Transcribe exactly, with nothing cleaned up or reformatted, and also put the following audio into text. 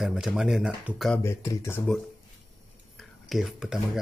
Dan macam mana nak tukar bateri tersebut. Okey, pertama.